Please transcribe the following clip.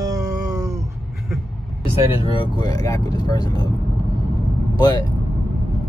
Just say this real quick. I gotta put this person up. But